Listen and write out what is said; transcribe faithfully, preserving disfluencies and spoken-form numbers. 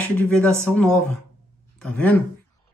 De vedação nova, tá vendo?